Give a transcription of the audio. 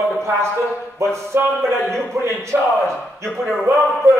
The pastor, but somebody that you put in charge, you put the wrong person.